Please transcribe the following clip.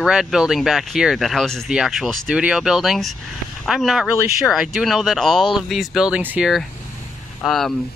Red building back here that houses the actual studio buildings, I'm not really sure. I do know that all of these buildings here,